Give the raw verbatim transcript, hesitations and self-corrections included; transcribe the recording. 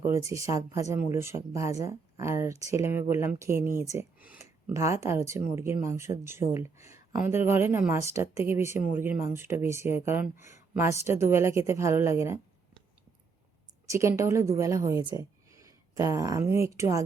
করেছি শাক ভাজা, মূলো শাক ভাজা, আর ছেলে মেয়ে বললাম খেয়ে নিয়েছে ভাত আর হচ্ছে মুরগির মাংসর ঝোল। আমাদের ঘরে না মাছটার থেকে বেশি মুরগির মাংসটা বেশি হয়, কারণ মাছটা দুবেলা খেতে ভালো লাগে না, চিকেনটা হলে দুবেলা হয়ে যায়। তা আমিও একটু আগে।